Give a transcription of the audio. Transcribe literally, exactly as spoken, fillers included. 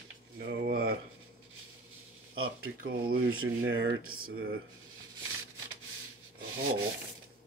No uh, optical illusion there. It's uh, a hole.